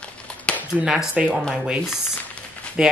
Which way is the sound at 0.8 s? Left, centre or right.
Centre.